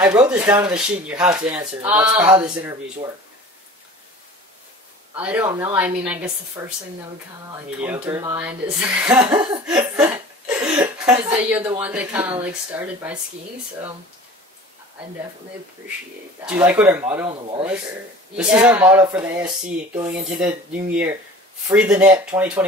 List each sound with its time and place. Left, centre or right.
0.0 s speech: centre
5.1 s speech: centre
7.8 s speech: centre
9.7 s cough: centre
10.7 s speech: centre
16.4 s speech: centre
17.3 s speech: right
18.3 s speech: centre